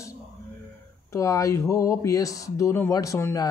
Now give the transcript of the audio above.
तो I hope ये दोनों वर्ड समझ में आया।